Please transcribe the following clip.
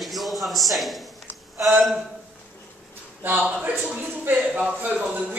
You can all have a say. Now, I'm going to talk a little bit about a programme that we